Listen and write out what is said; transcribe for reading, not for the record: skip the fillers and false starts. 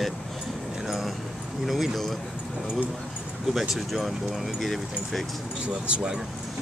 And, you know, we know it. You know, we'll go back to the drawing board and we'll get everything fixed. Still have the swagger?